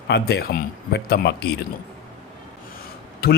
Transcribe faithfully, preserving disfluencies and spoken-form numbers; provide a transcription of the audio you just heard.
അദ്ദേഹം വ്യക്തമാക്കിയിരുന്നു.